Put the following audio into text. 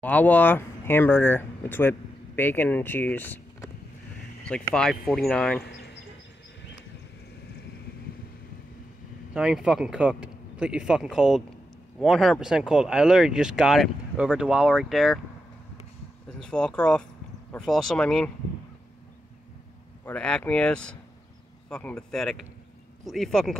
Wawa hamburger. It's with bacon and cheese. It's like $5.49. It's not even fucking cooked. Completely fucking cold. 100% cold. I literally just got it over at the Wawa right there. This is Folcroft. Or Folsom, I mean. Where the Acme is. Fucking pathetic. Completely fucking cold.